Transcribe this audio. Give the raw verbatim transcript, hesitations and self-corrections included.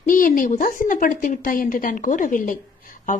நீ என்னை உதாசீனப்படுத்தி விட்டாய் என்று நான் கூறவில்லை.